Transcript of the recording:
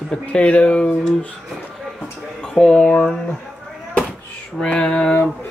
Potatoes, corn, shrimp.